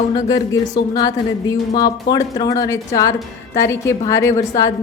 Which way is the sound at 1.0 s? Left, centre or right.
Centre.